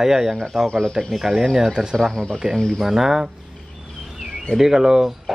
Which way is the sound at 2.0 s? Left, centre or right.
Centre.